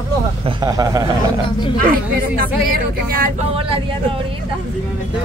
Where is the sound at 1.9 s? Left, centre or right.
Right.